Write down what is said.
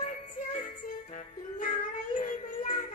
옳지 옳지 힘내라 입을 열어.